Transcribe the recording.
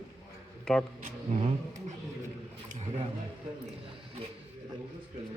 Так. Угу. Гляну.